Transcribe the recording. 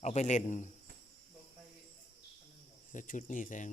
เอาไปเล่น ชุดนี้แสง